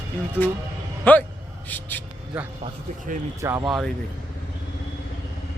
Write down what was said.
কিন্তু যা পাখিতে খেয়ে নিচ্ছে আবার। এই দেখুন।